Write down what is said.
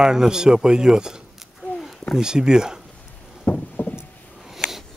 Нормально все пойдет. Не себе.